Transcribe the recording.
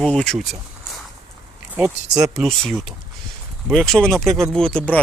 Волочуться. От це плюс Юто. Бо якщо ви, наприклад, будете брати